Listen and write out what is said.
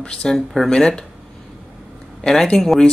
per minute. And I think